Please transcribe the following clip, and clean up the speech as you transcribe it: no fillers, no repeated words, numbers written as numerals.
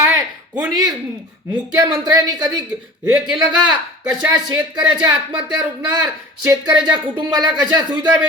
आहे. कोणी मुख्यमंत्र्यांनी कधी हे केलं का? कशा शेतकऱ्याच्या आत्महत्या रोखणार, शेतकऱ्याच्या कुटुंबाला कशा सुविधा?